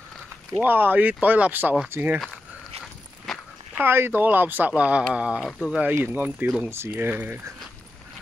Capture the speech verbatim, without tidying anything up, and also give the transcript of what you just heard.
哇！一堆垃圾啊，今天太多垃圾啦，都在沿岸丢东西耶。